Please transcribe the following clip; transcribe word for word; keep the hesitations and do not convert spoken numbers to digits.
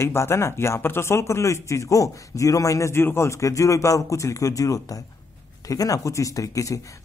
सही बात है ना। यहाँ पर तो सोल्व कर लो इस चीज को, zero minus zero का whole square, zero power कुछ लिखो जीरो होता है, ठीक है ना, कुछ इस तरीके से।